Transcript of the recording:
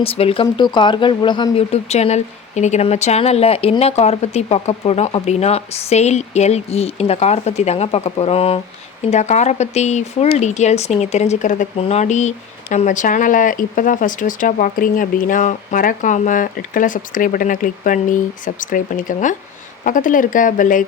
Welcome to கார்கள் உலகம் YouTube channel. இன்றைக்கி நம்ம சேனலில் என்ன கார் பற்றி பார்க்க போகிறோம் அப்படின்னா, செயில் எல்இ இந்த கார் பற்றி தாங்க பார்க்க போகிறோம். இந்த காரை பற்றி ஃபுல் டீட்டெயில்ஸ் நீங்கள் தெரிஞ்சுக்கிறதுக்கு முன்னாடி நம்ம சேனலை இப்போ தான் ஃபஸ்ட்டாக பார்க்குறீங்க அப்படின்னா மறக்காமல் red colour subscribe பட்டனை கிளிக் பண்ணி சப்ஸ்கிரைப் பண்ணிக்கோங்க. பக்கத்தில் இருக்க பெல்.